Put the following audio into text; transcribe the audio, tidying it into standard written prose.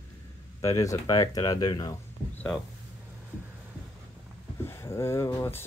That is a fact that I do know. So, let's